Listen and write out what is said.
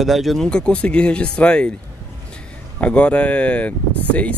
Verdade, eu nunca consegui registrar ele. Agora é 6.